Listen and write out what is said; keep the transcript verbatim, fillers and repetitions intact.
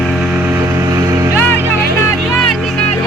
Joy Jagannath, Joy Digha.